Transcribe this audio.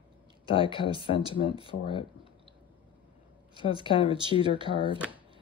Die cut a sentiment for it. So it's kind of a cheater card.